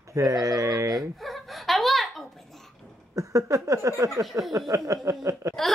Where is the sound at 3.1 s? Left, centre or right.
Right.